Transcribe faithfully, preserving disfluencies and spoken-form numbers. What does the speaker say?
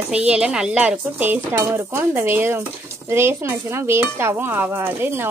செய்யலை நல்லா இருக்கும், டேஸ்ட்டாகவும் இருக்கும். இந்த வே ரேஷன் அரிசிலாம் வேஸ்ட்டாகவும் ஆகாது. இந்த.